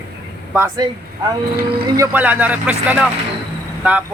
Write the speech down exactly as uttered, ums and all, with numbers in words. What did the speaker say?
Pasig. Ang inyo pala na-refresh na, no? Tapos